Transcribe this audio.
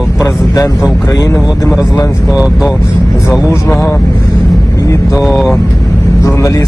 Президента України Володимира Зеленського, до Залужного і до журналіста.